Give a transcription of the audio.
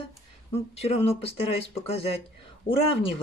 Но все равно постараюсь показать. Уравниваем.